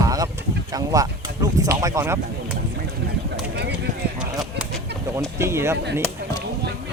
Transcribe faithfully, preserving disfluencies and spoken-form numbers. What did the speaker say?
ครับจังหวะลูกที่สองไปก่อนครับ มาครับ โดนจี้ครับนี่